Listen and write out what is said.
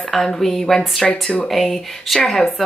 And we went straight to a share house.